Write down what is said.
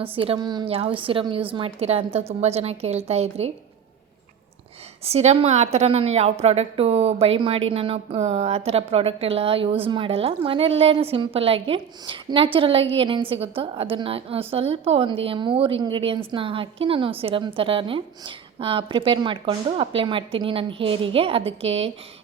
Serum, ಯಾವ serum use ಮಾಡ್ತೀರಾ ಅಂತ ತುಂಬ ಜನ ಕೇಳ್ತಾಯಿದ್ರಿ. ಸಿರಮ್ ಆ ಥರ ನಾನು ಯಾವ ಪ್ರಾಡಕ್ಟು ಬೈ ಮಾಡಿ ನಾನು ಆ ಥರ ಪ್ರಾಡಕ್ಟೆಲ್ಲ ಯೂಸ್ ಮಾಡಲ್ಲ. ಮನೆಯಲ್ಲೇ ಸಿಂಪಲ್ಲಾಗಿ ನ್ಯಾಚುರಲಾಗಿ ಏನೇನು ಸಿಗುತ್ತೋ ಅದನ್ನು ಸ್ವಲ್ಪ ಒಂದು ಮೂರು ಇಂಗ್ರೀಡಿಯೆಂಟ್ಸ್ನ ಹಾಕಿ ನಾನು ಸಿರಮ್ ಥರನೇ ಪ್ರಿಪೇರ್ ಮಾಡಿಕೊಂಡು ಅಪ್ಲೈ ಮಾಡ್ತೀನಿ ನನ್ನ ಹೇರಿಗೆ. ಅದಕ್ಕೆ.